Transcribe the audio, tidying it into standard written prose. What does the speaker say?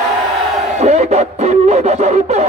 সেইটা চিহ্ন দশার উপর।